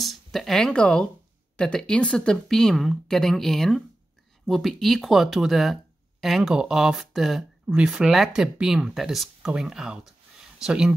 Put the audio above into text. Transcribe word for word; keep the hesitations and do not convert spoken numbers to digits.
The angle that the incident beam getting in will be equal to the angle of the reflected beam that is going out. So in